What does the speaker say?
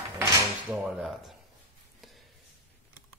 Vamos dar uma olhada.